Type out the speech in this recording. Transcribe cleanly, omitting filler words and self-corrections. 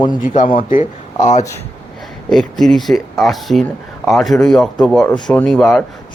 পঞ্জিকা মতে আজ 31শে আশ্বিন 18ই অক্টোবর শনিবার।